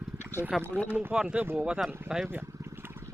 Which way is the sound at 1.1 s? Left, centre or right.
Centre.